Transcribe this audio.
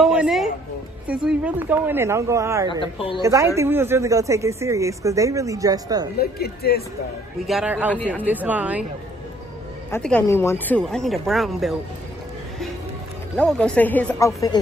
Going in? Since we really going in, I'm going harder. Because I didn't think we was really going to take it serious because they really dressed up. Look at this though. We got our outfit. This mine. I think I need one too. I need a brown belt. Noah going to say his outfit is